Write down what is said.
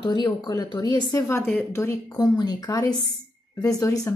Dori o călătorie, se va dori comunicare, veți dori să